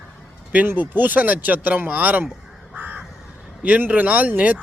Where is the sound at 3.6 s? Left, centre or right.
Right.